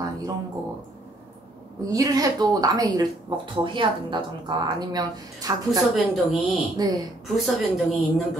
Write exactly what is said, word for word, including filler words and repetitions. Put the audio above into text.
이런 거 일을 해도 남의 일을 막 더 해야 된다던가 아니면 자기가 부서 변동이 네. 부서 변동이 있는.